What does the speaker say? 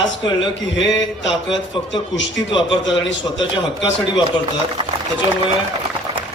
आज कळलं की हे ताकद फक्त कुस्तीत वापरतात आणि स्वतःच्या हक्कासाठी वापरतात. त्याच्यामुळे.